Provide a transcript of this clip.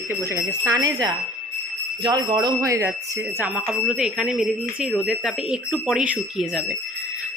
বসে গেছে, স্নানে যা, জল গরম হয়ে যাচ্ছে। জামা কাপড়গুলো তো এখানে মেলে দিয়েছি, রোদের তাপে একটু পরেই শুকিয়ে যাবে।